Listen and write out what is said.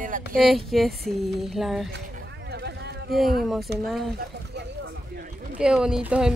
Es que sí, la bien emocionada. Qué bonito.